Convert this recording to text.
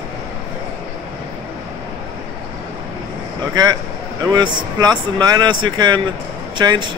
Okay, and with plus and minus you can change